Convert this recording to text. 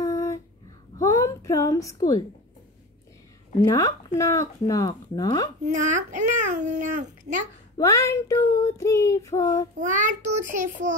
Home from school. Knock, knock, knock, knock. Knock, knock, knock, knock. 1, 2, 3, 4. 1, 2, 3, 4.